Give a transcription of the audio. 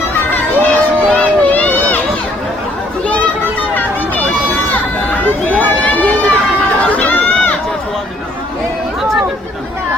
제가 좋아합니다. 항상 챙깁니다.